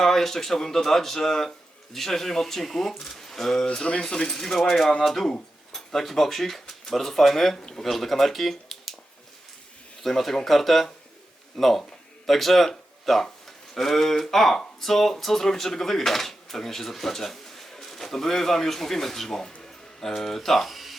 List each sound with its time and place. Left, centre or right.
0.0 s speech: centre
10.0 s speech: centre
20.7 s a sound: centre